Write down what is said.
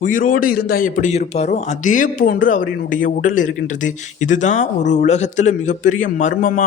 உயிரோடு இருந்தால் எப்படி இருப்பாரோ அதே போன்று அவரினுடைய உடல் இருக்கின்றது. இதுதான் ஒரு உலகத்தில் மிகப்பெரிய மர்மமாக.